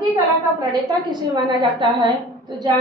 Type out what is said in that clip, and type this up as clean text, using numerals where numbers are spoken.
कला का प्रणेता किसे माना जाता है? तो।